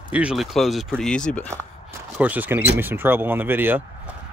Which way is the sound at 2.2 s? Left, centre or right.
Centre.